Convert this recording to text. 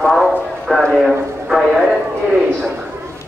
Далее Боярин и Рейсинг.